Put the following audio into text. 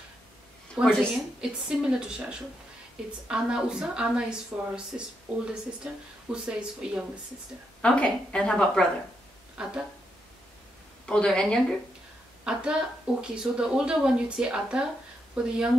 Once again, it's similar to Shasho. It's Ana Usa. Ana is for older sister, Usa is for younger sister. Okay, and how about brother? Ata. Older and younger? Ata, okay, so the older one you'd say Ata, for the younger